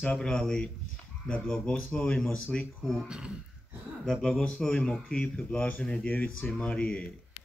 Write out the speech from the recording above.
Sabrali da blagoslovimo sliku, da blagoslovimo kip Blažene Djevice Marije.